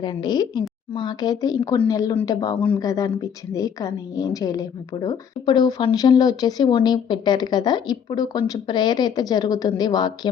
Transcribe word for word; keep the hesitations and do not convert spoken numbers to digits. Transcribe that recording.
అండి. మాకైతే ఇంకొన్ని నెలలు ఉంటే బాగుండు కదా అనిపించింది, కానీ ఏం చేయలేము ఇప్పుడు. ఇప్పుడు ఫంక్షన్లో వచ్చేసి ఓని పెట్టారు కదా, ఇప్పుడు కొంచెం ప్రేయర్ అయితే జరుగుతుంది, వాక్యం.